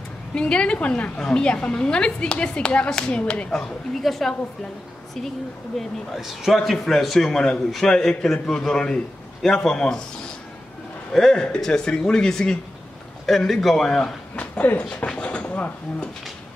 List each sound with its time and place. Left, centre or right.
0.3 s a woman's voice: left
3.5 s a man's voice: centre
5.8 s a man's voice: centre
11.1 s a man's voice: centre
13.5 s a man's voice: centre
14.3 s a sound: left